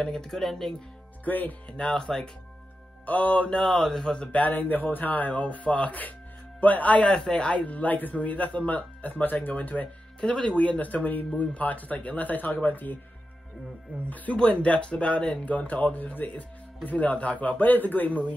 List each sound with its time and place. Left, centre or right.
0.1 s speech: centre
0.4 s speech: centre
1.2 s speech: left
1.7 s speech: left
2.0 s speech: centre
3.1 s speech: left
3.4 s speech: centre
4.3 s speech: left
7.1 s speech: left
10.2 s speech: left
14.0 s speech: left
14.3 s speech: left